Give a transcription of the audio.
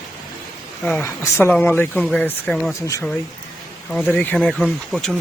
আসসালামু আলাইকুম গাইস, কেমন আছেন সবাই? আমাদের এখানে এখন প্রচণ্ড।